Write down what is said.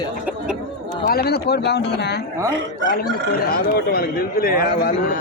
వాళ్ళ మీద కోడి బాగుంటుందినా? వాళ్ళ మీద కోడి. అదొకటి వాళ్ళకి తెలుసులే వాళ్ళు.